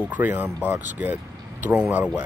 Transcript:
Crayon box got thrown out of whack.